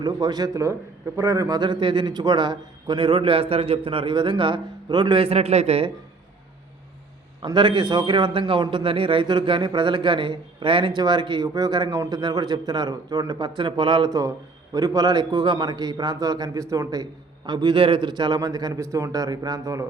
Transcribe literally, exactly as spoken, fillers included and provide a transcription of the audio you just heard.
భవిష్యత్తులో ఫిబ్రవరి మొదటి తేదీ నుంచి కూడా కొన్ని రోడ్లు వేస్తారని చెప్తున్నారు. ఈ విధంగా రోడ్లు వేసినట్లయితే అందరికీ సౌకర్యవంతంగా ఉంటుందని, రైతులకు కానీ ప్రజలకు కానీ ప్రయాణించే వారికి ఉపయోగకరంగా ఉంటుందని కూడా చెప్తున్నారు. చూడండి, పచ్చని పొలాలతో వరి పొలాలు ఎక్కువగా మనకి ఈ ప్రాంతంలో కనిపిస్తూ ఉంటాయి. అభ్యుదయ రైతులు చాలామంది కనిపిస్తూ ఉంటారు ఈ ప్రాంతంలో.